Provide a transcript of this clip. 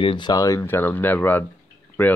Signs, and I've never had real.